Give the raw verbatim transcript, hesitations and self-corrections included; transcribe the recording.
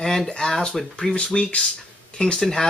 And as with previous weeks, Kingston has